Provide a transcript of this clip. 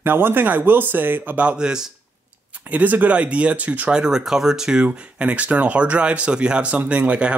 Now, one thing I will say about this, it is a good idea to try to recover to an external hard drive. So if you have something like I have